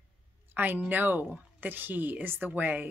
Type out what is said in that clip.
I know that he is the way.